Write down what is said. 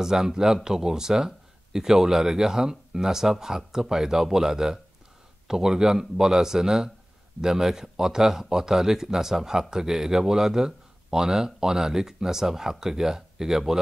Farzandlar tug'ilsa, ikkovlariga ham nasab haqqi paydo bo'ladi. Tug'ilgan bolasini, demak, ota otalik nasab haqqiga ega bo'ladi, ona onalik nasab haqqiga ega bo'ladi.